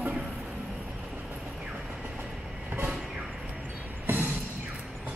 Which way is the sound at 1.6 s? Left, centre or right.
Centre.